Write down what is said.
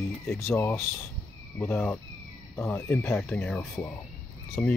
exhaust without impacting airflow. Some of you